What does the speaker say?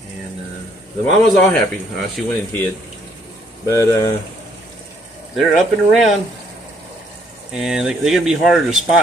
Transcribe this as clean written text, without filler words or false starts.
And the mama's all happy. She went and hid. But they're up and around, and they're going to be harder to spot.